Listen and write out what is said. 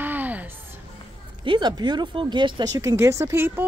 Yes. These are beautiful gifts that you can give to people.